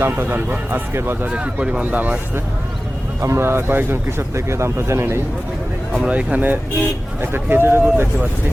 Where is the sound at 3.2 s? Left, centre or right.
Right.